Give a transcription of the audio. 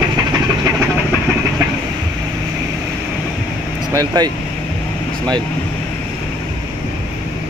Smile tay. Smile.